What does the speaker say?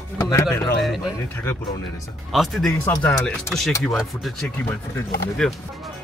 Map हेरेर आउनु भयो भने ठ्याक्कै पुऱ्याउने रहेछ। अस्तिदेखि सबजनाले यस्तो सेकी भयो फुटेज, सेकी भयो फुटेज भन्दै थियो।